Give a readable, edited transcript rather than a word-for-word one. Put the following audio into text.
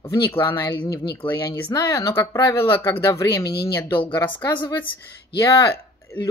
Вникла она или не вникла, я не знаю, но, как правило, когда времени нет долго рассказывать, я